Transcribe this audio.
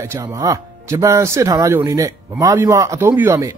အကြာမှာ ဂျပန်စစ်ဌာနချုပ်အနေနဲ့ ဗမာပြည်မှာအသုံးပြုရမယ့်